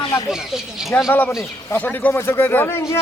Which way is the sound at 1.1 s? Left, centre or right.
Left.